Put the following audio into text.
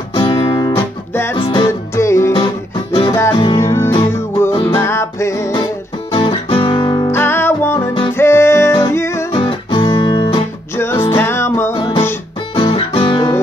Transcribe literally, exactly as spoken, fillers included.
That's the day that I knew you were my pet. I wanna tell you just how much.